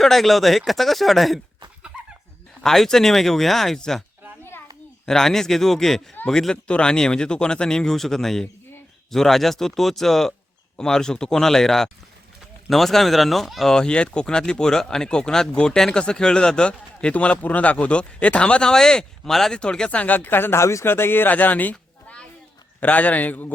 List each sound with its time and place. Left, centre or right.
0.0 s speech: centre
2.6 s speech: centre
5.0 s speech: centre
13.7 s speech: centre; by 20.6 s left
20.6 s a man's voice: left